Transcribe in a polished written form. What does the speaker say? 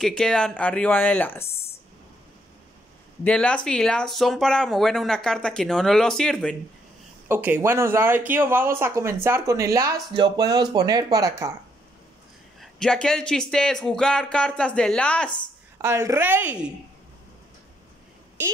Que quedan arriba de las filas son para mover una carta que no nos lo sirven. Ok, bueno, aquí vamos a comenzar con el as. Lo podemos poner para acá. Ya que el chiste es jugar cartas del as al rey.